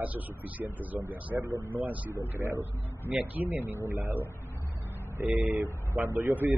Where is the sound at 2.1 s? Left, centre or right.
Right.